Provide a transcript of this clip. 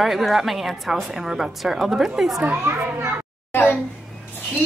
All right, we're at my aunt's house and we're about to start all the birthday stuff.